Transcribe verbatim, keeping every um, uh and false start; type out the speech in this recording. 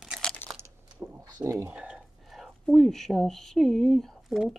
We'll see. We shall see what